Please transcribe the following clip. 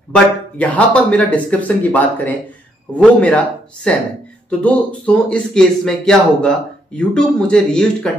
But यहां पर मेरा डिस्क्रिप्शन की बात करें वो मेरा सेम है। तो दोस्तों इस केस में क्या होगा, YouTube मुझे रीयूज्ड।